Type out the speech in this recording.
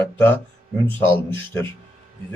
Da ün salmıştır.